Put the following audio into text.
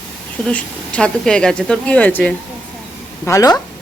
শুধু ছাতু খেয়ে গেছে। তোর কি হয়েছে? ভালো?